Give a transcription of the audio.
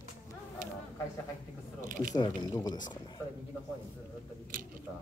会社入ってくスロープ。磯谷君どこですかね。それ右の方にずっと行くとさ。